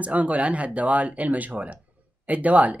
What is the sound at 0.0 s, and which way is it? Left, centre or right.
Speech, right.